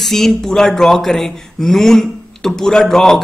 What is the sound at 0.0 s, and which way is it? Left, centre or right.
Speech, centre.